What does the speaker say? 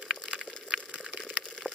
(no speech)